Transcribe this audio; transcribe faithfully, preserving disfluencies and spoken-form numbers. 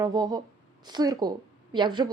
Цирку, як вже було.